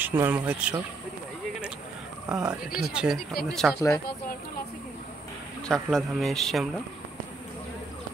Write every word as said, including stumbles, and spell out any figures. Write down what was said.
কৃষ্ণ মহোৎসব। আর এটা হচ্ছে আমরা চাকলায়, চাকলা ধামে এসছি আমরা।